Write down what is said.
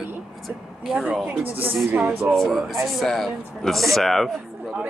It's a cure-all. It's deceiving. It's all. It's a salve. It's a salve. You rub it.